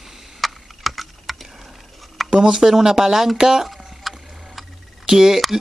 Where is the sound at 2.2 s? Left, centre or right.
Right.